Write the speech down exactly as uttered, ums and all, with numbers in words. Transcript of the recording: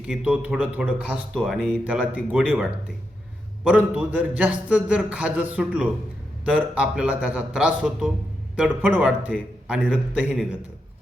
की तो थोडं थोडं खाजतो आणि त्याला ती गोडी वाटते. परंतु जर जास्त जर खाजत सुटलो तर आपल्याला त्याचा त्रास होतो, तडफड वाढते आणि रक्तही निघतं.